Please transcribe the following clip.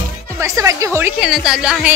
मस्तपैकी होळी खेळणं चालू आहे.